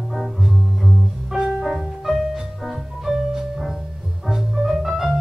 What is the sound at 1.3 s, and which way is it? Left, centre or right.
Music, centre.